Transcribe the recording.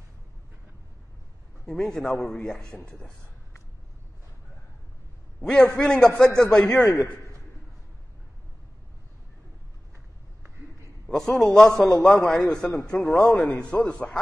Imagine our reaction to this. We are feeling upset just by hearing it. Rasulullah sallallahu alaihi wasallam turned around and he saw the Sahaba.